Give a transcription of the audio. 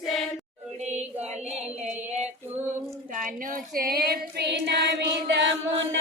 గలిలయకు తను చెప్పిన విధమున.